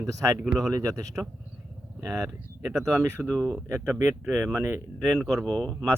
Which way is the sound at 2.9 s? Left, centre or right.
Right.